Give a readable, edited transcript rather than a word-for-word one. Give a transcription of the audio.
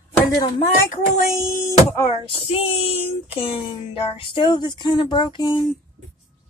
Our little microwave, our sink, and our stove is kind of broken.